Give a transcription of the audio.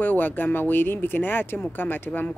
Kwewagama weerimbike, naye ate Mukama tebamu.